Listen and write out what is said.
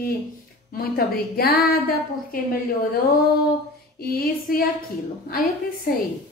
Muito obrigada, porque melhorou, e isso e aquilo. Aí eu pensei,